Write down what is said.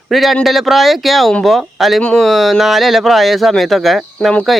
ഒരു 2 ഇല പ്രായമൊക്കെ ആകുമ്പോൾ അല്ലെങ്കിൽ 4 ഇല പ്രായ സമയത്തൊക്കെ നമുക്ക്.